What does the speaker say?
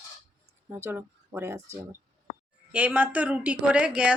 না চলো পরে আসছি আবার। এইমাত্র রুটি করে গ্যাস।